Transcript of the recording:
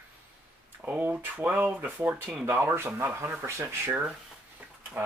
oh, $12 to $14. I'm not 100% sure.